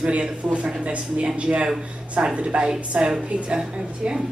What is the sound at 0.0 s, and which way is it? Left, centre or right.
Speech, right.